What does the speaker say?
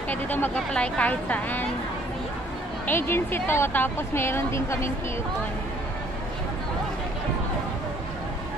Pwede daw mag-apply kahit saan. Agency to, tapos meron din kaming coupon.